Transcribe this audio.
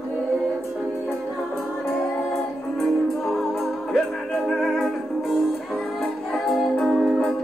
Amen, amen.